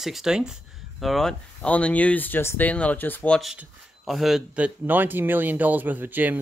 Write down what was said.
16th. All right. On the news just then that I just watched, I heard that $90 million worth of gems